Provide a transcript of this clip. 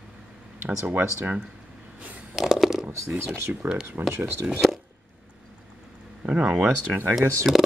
That's a Western. Most of these are Super X Winchesters. They're not Westerns. I guess